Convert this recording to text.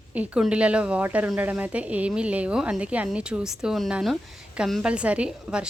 ఈ కుండీలలో వాటర్ ఉండడం అయితే ఏమీ లేవు. అందుకే అన్నీ చూస్తూ ఉన్నాను. కంపల్సరీ.